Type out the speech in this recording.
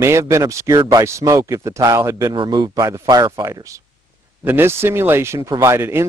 May have been obscured by smoke if the tile had been removed by the firefighters. The NIST simulation provided.